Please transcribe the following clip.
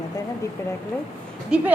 তাই না? ডিপে রাখলে, ডিপে।